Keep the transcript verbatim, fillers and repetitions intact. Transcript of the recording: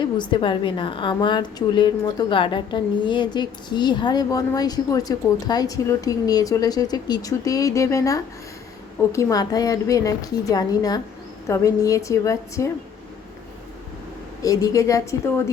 বুঝতে পারবে না। আমার চুলের মতো গার্ডারটা নিয়ে যে কী হারে বদমাইশি করছে, কোথায় ছিল ঠিক নিয়ে চলে এসেছে, কিছুতেই দেবে না। ও কি মাথায় আঁটবে না কি জানি না, তবে নিয়ে চেবাচ্ছে। এদিকে যাচ্ছি তো ওদিকে।